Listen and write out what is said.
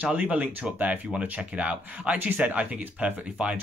I'll leave a link to up there if you want to check it out. I actually said I think it's perfectly fine to